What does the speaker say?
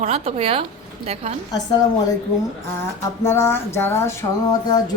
না তো ভাইয়া দেখান। আসসালামু আলাইকুম। আপনারা যারা স্বর্ণলতা।